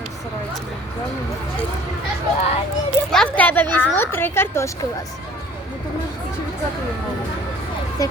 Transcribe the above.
Я в тебе візьму три картошки у вас. Ну то ми ж чи відкати його.